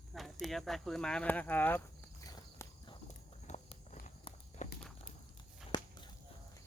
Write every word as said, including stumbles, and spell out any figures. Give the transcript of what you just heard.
อ่าสี่ครับได้ฟืนไม้มาแล้วนะครับ